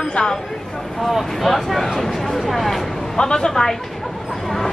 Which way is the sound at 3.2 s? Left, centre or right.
Left.